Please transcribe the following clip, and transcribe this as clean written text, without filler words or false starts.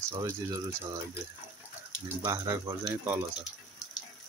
सबै चिजहरू छ अहिले। अनि बाख्रा खोर चाहिँ तल छ।